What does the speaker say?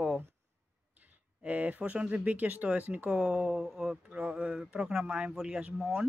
Εφόσον δεν μπήκε στο εθνικό πρόγραμμα εμβολιασμών.